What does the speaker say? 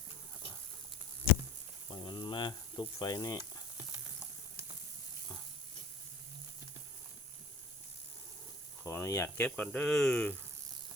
ปล่อยมันมาตุ๊บไฟนี่ ขออนุญาตเก็บก่อนเด้อ